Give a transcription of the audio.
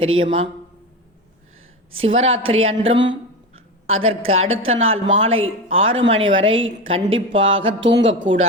தெரியுமா? சிவராத்திரி அன்றும் அதற்கு அடுத்த நாள் மாலை 6 மணி வரை கண்டிப்பாக தூங்கக்கூடாது.